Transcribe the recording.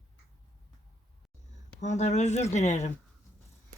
O kadar özür dilerim.